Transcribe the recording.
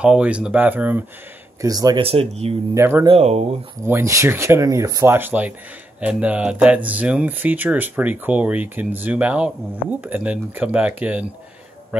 Hallways in the bathroom, because like I said, you never know when you're gonna need a flashlight. And that zoom feature is pretty cool, where you can zoom out, whoop, and then come back in.